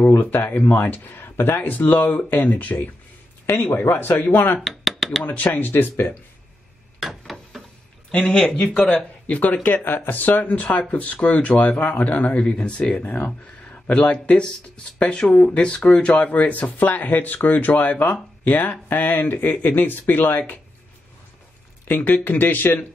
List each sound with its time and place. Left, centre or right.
0.2 s speech: left
3.7 s speech: left
4.0 s speech: left
4.6 s a sound: centre
5.2 s speech: left
5.7 s speech: left
7.0 s a sound: centre
8.1 s speech: left
9.3 s speech: left
9.8 s speech: left
13.9 s speech: centre
16.2 s speech: left
21.8 s speech: left